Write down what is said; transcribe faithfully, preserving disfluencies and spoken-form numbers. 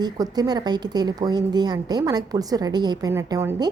కొత్తిమీర పైకి తేలిపోయింది అంటే మనకి పులుసు రెడీ అయిపోయినట్టే అండి.